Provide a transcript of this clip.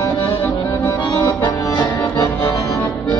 (no speech)